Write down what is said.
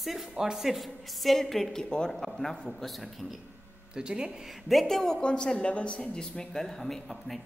सिर्फ और सिर्फ सेल ट्रेड की ओर अपना फोकस रखेंगे। तो चलिए देखते हैं वो कौन से लेवल्स हैं जिसमें कल हमें अपना।